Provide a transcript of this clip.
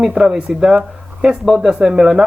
ಮಿತ್ರ ವಹಿಸಿದ್ದ. ಎಸ್, ಬೌದ್ಧ ಸಮ್ಮೇಳನ.